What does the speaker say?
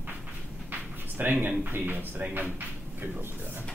Strängen P och strängen Q och så vidare.